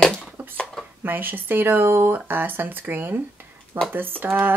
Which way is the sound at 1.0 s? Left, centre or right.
Right.